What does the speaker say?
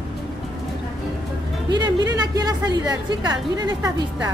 Miren, miren aquí a la salida, chicas, miren estas vistas.